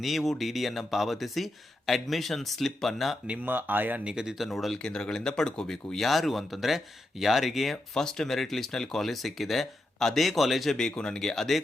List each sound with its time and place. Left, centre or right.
0.0 s speech: centre
3.3 s speech: right
4.0 s speech: centre
4.4 s speech: centre
4.8 s speech: centre
7.9 s speech: centre
10.8 s speech: centre